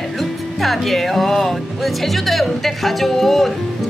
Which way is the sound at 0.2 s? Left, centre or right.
Centre.